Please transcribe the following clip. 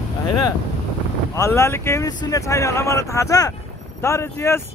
होइन, हल्लाले केही पनि सुन्ने छैन होला, मलाई थाहा छ। तर यस।